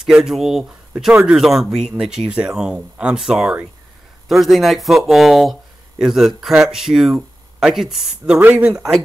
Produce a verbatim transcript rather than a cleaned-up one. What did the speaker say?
Schedule. The Chargers aren't beating the Chiefs at home. I'm sorry. Thursday Night Football is a crapshoot. I could the Ravens. I.